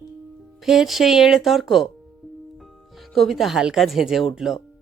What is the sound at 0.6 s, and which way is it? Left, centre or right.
Speech, centre.